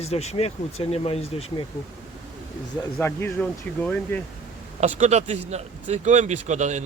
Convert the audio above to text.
Nic do śmiechu, co nie ma nic do śmiechu. Zagiżą ci gołębie. A szkoda tych gołębi szkoda.